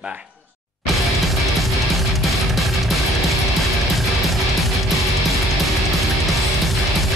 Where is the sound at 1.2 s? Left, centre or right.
Centre.